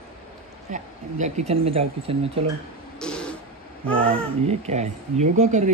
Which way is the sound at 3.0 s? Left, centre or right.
Centre.